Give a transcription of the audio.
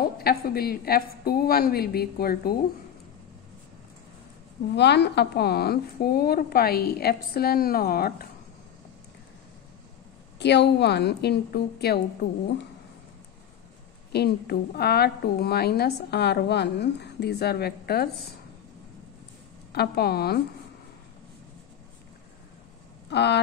F21 will be equal to 1 upon 4 pi epsilon naught Q1 into Q2 into R2 minus R1, these are vectors, upon R.